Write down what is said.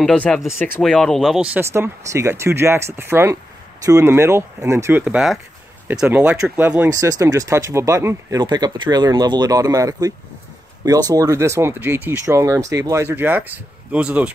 It does have the 6-way auto level system. So you got two jacks at the front, two in the middle, and then two at the back. It's an electric leveling system, just touch of a button. It'll pick up the trailer and level it automatically. We also ordered this one with the JT Strongarm stabilizer jacks. Those are those